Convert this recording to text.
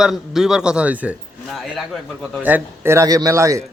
দুইবার কথা হয়েছে। না, এর আগেও একবার কথা হয়েছে। এর আগে মেলা আগে।